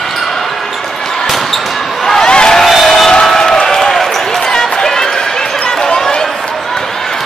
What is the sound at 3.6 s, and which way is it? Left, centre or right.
Basketball bounce, centre.